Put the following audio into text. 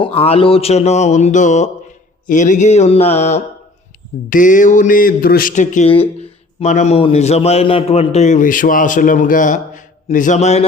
ఆలోచన ఉందో ఎరిగి ఉన్న దేవుని దృష్టికి మనము నిజమైనటువంటి విశ్వాసులముగా, నిజమైన.